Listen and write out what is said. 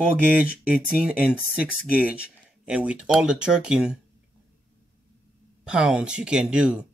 4 gauge, 18, and 6 gauge, and with all the Turkin pounds you can do.